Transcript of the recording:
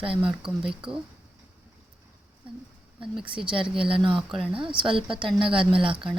Fry ಮಾಡ್ಕೊಬೇಕು. ಒಂದು mixie ಜಾರ್ಗೆ ಎಲ್ಲನೂ ಹಾಕ್ಕೊಳ್ಳೋಣ. ಸ್ವಲ್ಪ ತಣ್ಣಗಾದ್ಮೇಲೆ ಹಾಕೋಣ.